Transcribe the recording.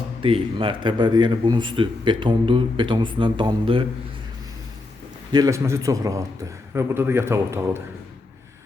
Deyil, mərtəbədir. Yəni bunun üstü betondur, betonun üstündən damdır. Yerləşməsi çox rahatdır və burada da yataq otağıdır.